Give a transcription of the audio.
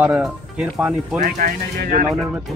और केरपानी पुल जो नवनिर्मित।